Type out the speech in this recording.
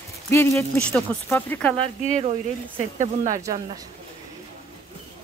1.79 paprikalar 1 euro 50 sent de bunlar canlar.